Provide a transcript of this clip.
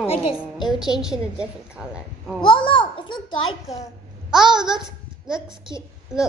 Like this. It will change to a different color. Oh. Whoa, look, it looks darker. Oh, looks cute. Look.